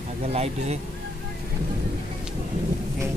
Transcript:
आगे लाइट है।